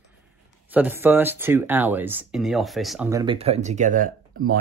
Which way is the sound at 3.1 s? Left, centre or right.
Centre.